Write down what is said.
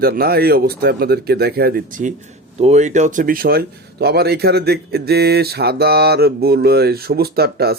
না, এই অবস্থায় আপনাদেরকে দেখায় দিচ্ছি। তো এইটা হচ্ছে বিষয়। তো আবার এখানে যে সাদার সবুজ তারটা।